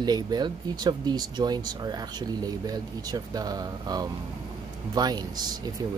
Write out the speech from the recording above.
Labeled. Each of these joints are actually labeled. Each of the vines, if you will.